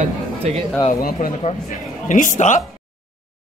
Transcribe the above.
Take it. Wanna put it in the car? Can you stop?